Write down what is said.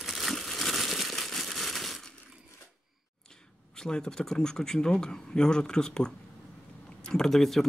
Шла эта автокормушка очень долго. Я уже открыл спор. Продавец вернул.